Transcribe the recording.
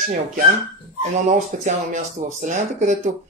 Океан, едно много специално място в Вселената, където